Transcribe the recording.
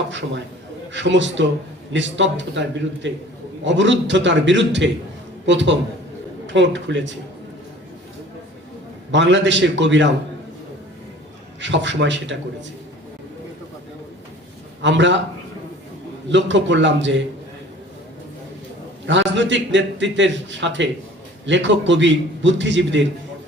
সময় সমস্ত নিস্তব্ধতার বিরুদ্ধে, অবরুদ্ধতার বিরুদ্ধে প্রথম ঠোঁট খুলেছে। বাংলাদেশের কবিরাও সবসময় সেটা করেছে। আমরা লক্ষ্য করলাম যে রাজনৈতিক নেতৃত্বের সাথে লেখক, কবি, বুদ্ধিজীবীদের।